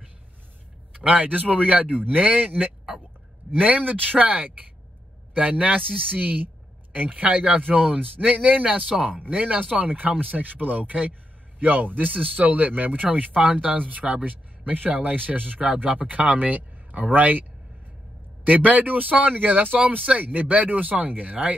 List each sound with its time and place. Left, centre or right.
0.9 s speech: right
3.6 s speech: right